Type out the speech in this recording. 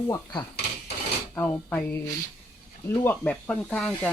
ลวกค่ะ เอาไป ลวกแบบค่อนข้างจะ